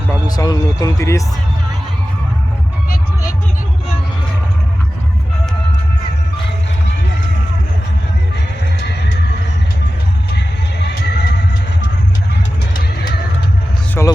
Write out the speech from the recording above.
বাবু sound নতুন 30। চলো।